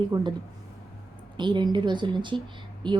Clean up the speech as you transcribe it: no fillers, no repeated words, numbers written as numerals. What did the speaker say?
ఉండదు. ఈ 2 రోజుల నుంచి.